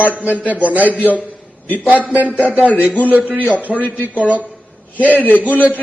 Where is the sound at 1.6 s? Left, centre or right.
Left.